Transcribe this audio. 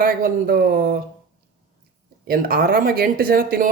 ಒಂದು ಆರಾಮಾಗಿ 8 ಜನ ತಿನ್ನುವ.